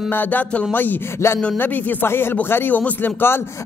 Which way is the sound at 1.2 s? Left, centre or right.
Left.